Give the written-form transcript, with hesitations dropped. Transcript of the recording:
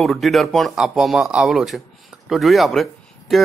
વૃદ્ધિ દર પણ આપવામાં આવેલો છે. તો જોઈએ આપણે કે.